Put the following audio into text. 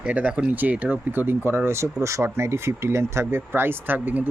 এটা দেখো নিচে এটারও পিকোটিং করা রয়েছে, পুরো short nightie 50 length থাকবে। প্রাইস থাকবে কিন্তু